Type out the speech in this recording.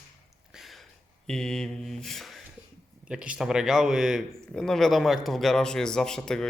I jakieś tam regały. No wiadomo, jak to w garażu jest, zawsze tego.